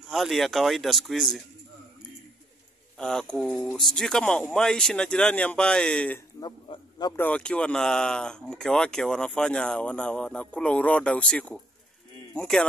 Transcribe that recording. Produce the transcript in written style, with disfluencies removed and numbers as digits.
Hali ya kawaida siku hizi. Sijui kama umaishi na jirani ambaye labda wakiwa na mke wake wanakula uroda usiku. Mke.